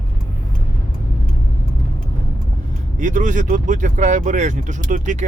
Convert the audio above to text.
І, друзі, тут будьте вкрай обережні, тому що тут тільки